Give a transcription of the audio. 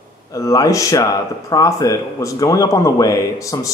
Elisha, the prophet, was going up on the way. Some